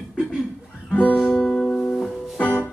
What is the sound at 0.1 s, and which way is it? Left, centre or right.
Chuckle, centre.